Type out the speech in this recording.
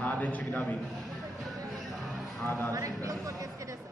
Hádeček David. Hádáček David.